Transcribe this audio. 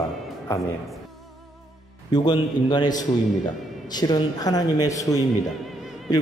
아멘. 6은 인간의 수입니다. 7은 하나님의 수입니다.